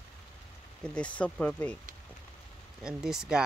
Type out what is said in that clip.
It is so perfect. And this guy.